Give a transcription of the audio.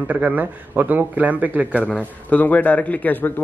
Enter करना है और तुमको क्लेम पे क्लिक कर देना है। तो तुमको ये डायरेक्टली कैशबैक।